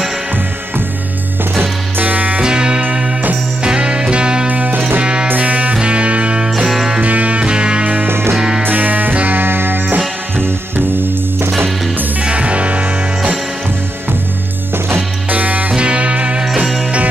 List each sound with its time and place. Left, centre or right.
1.6 s music: right
2.4 s music: centre
4.5 s music: right
5.0 s music: centre
7.0 s music: right
8.1 s music: right
8.4 s music: centre
8.6 s music: right
12.2 s music: right
15.2 s music: right